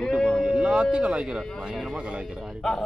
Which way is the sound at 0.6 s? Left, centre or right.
Right.